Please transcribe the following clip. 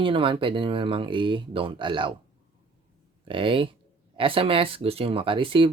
Nyo naman, pwede nyo namang i-don't allow. Okay? SMS, gusto nyo makareceive.